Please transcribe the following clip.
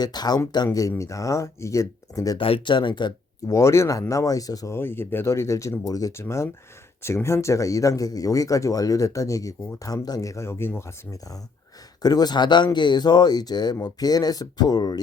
다음 단계입니다. 이게 근데 날짜는 그러니까 월은 안 나와 있어서 이게 몇 월이 될지는 모르겠지만 지금 현재가 2단계 여기까지 완료됐다는 얘기고 다음 단계가 여기인 것 같습니다. 그리고 4단계에서 이제 뭐 BNS pool.